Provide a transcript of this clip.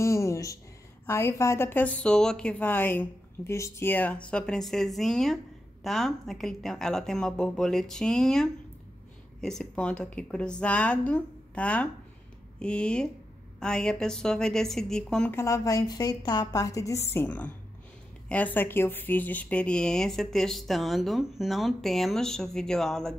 Aí vai da pessoa que vai vestir a sua princesinha, tá? Ela tem uma borboletinha, esse ponto aqui cruzado, tá? E aí a pessoa vai decidir como que ela vai enfeitar a parte de cima. Essa aqui eu fiz de experiência, testando, não temos o videoaula.